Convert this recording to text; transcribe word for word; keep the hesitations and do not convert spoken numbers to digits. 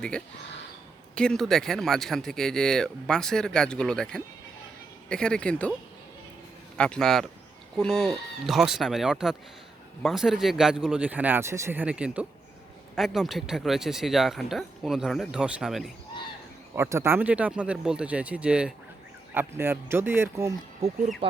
দিকে। কিন্তু দেখেন মাঝখান থেকে এই যে বাঁশের গাছগুলো দেখেন, এখানে কিন্তু আপনার কোনো ধস নামেনি, অর্থাৎ বাঁশের যে গাছগুলো যেখানে আছে সেখানে কিন্তু একদম ঠিকঠাক রয়েছে, সেই জায়গাখানটা কোনো ধরনের ধস নামেনি। অর্থাৎ আমি যেটা আপনাদের বলতে চাইছি যে আপনার যদি এরকম পুকুর।